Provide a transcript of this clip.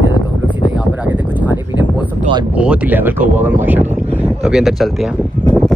तो हम लोग सीधा यहाँ पर आ गए थे कुछ खाने पीने। मौसम तो आज बहुत ही लेवल का हुआ है माशाअल्लाह। तो अभी अंदर चलते हैं।